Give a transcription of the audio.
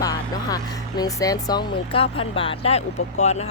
บาทเนาะค่ะ129,000 บาทได้อุปกรณ์นะคะ